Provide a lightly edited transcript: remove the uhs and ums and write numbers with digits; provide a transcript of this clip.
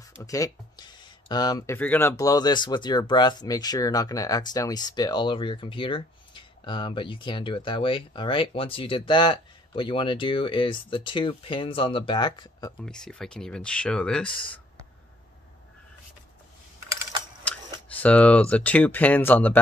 Okay. If you're going to blow this with your breath, make sure you're not going to accidentally spit all over your computer. But you can do it that way. All right, once you did that, what you want to do is the two pins on the back. Let me see if I can even show this. So the two pins on the back.